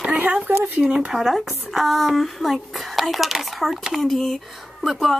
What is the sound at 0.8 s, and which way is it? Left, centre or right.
Speech, centre.